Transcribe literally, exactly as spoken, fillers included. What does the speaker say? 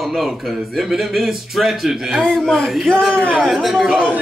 Don't know, cause Eminem is stretching this. Oh my god! Let that be.